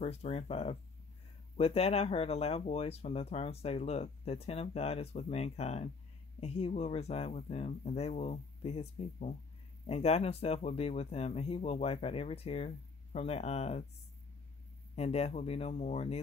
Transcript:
Verse 3 and 5. With that I heard a loud voice from the throne say, "Look, the tent of God is with mankind, and he will reside with them, and they will be his people. And God himself will be with them, and he will wipe out every tear from their eyes, and death will be no more. Neither